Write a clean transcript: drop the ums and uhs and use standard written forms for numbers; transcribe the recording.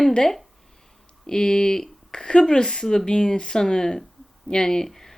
De Kıbrıslı bir insanı yani.